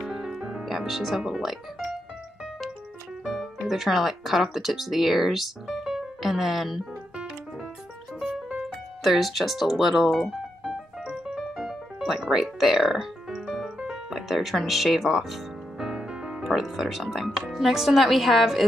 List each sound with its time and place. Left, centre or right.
0.0 s music: centre
3.3 s speech: centre
8.5 s music: right
9.0 s speech: centre
11.3 s music: centre
16.4 s speech: centre
17.5 s speech: centre